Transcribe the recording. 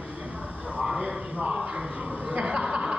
I am not.